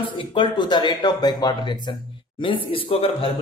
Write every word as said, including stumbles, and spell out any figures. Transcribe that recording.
Equal to the rate of backward reaction. Means इसको अगर।